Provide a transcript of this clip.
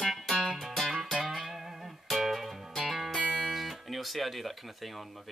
And you'll see I do that kind of thing on my